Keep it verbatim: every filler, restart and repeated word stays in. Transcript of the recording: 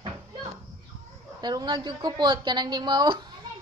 Tarungag yung kupot kanang di mao.